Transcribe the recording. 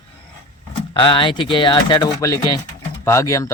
હા, અહીંથી કે આ સેટઅપ ઉપર ક્યાંય ભાગે એમ તો.